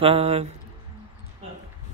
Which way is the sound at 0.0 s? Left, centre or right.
Centre.